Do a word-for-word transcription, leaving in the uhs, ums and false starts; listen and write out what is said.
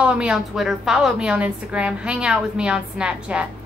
Follow me on Twitter, follow me on Instagram, hang out with me on Snapchat.